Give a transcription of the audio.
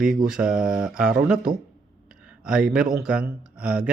Ligo sa araw na to ay meron kang